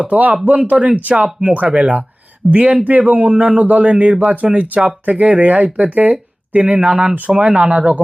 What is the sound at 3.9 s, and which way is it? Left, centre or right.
Speech, right.